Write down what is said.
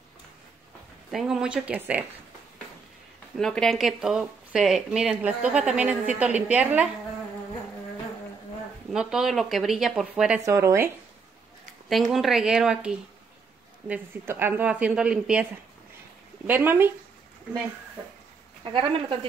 Tengo mucho que hacer. No crean que todo se... Miren, la estufa también necesito limpiarla. No todo lo que brilla por fuera es oro, ¿eh? Tengo un reguero aquí. Ando haciendo limpieza. Ven, mami. Ven. Agárramelo tantito.